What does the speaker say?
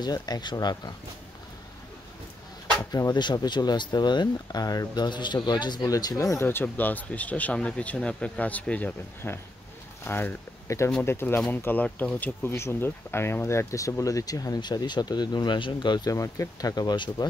100 টাকা। আপনি আমাদের শপে চলে আসতে পারেন। আর ব্লাউজ পিসটা গর্জিয়াস বলেছিলাম, এটা হচ্ছে ব্লাউজ পিসটা, সামনে পিছনে আপনার কাজ পেয়ে যাবেন। হ্যাঁ, আর এটার মধ্যে একটা লেমন কালারটা হচ্ছে খুবই সুন্দর। আমি আমাদের অ্যাড্রেসটা বলে দিচ্ছি, হানিফ শাড়ি, 17 নূর ম্যানশন, গাউসিয়া মার্কেট, ঢাকা 1205।